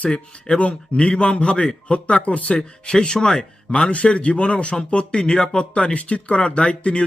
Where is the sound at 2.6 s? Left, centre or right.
Left.